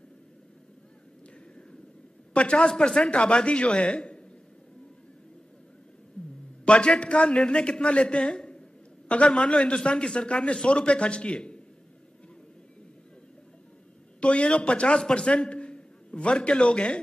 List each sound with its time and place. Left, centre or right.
2.3 s a man's voice: left
6.2 s a sound: centre
6.6 s a man's voice: left
14.2 s a man's voice: left
15.0 s a man's voice: centre
15.2 s a man's voice: left